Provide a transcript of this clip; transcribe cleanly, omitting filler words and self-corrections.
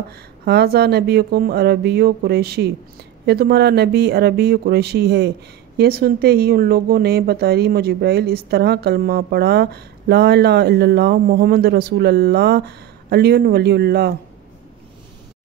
हाज़ा नबीयुकुम अरबियो कुरैशी, ये तुम्हारा नबी अरबी कुरैशी है। ये सुनते ही उन लोगों ने बतालीम जिब्राइल इस तरह कलमा पढ़ा, ला इलाहा इल्लल्लाह मोहम्मद रसूल अल्लाह अलीउन वलीउल्लाह।